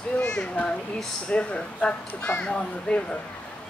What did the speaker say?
Building on East River back to Kanan River.